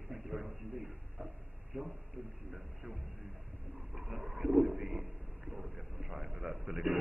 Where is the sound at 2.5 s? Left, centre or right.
Centre.